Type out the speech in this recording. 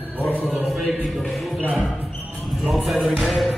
Borko do fakie dovnútra, frontside.